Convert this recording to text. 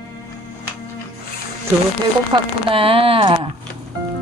두부 배고팠구나.